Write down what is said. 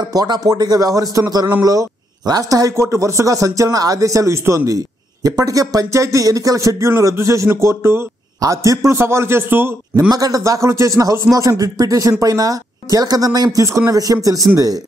పోటాపోటీగా వ్యవహరిస్తున్న తరుణంలో రాష్ట్ర హైకోర్టు వరుసగా సంచలన ఆదేశాలు ఇస్తోంది. ఇప్పటికే పంచాయతీ ఎన్నికల షెడ్యూల్ను రద్దు చేసిన కోర్టు ఆ తీర్పును సవాలు చేస్తూ నిమ్మగడ్డ దాఖలు చేసిన house motion writ petition పైన కీలక నిర్ణయం తీసుకున్న విషయం తెలిసిందే.